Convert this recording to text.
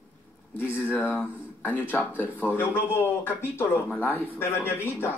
This is a new chapter for È un nuovo capitolo per la mia vita.